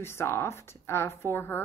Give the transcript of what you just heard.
soft for her.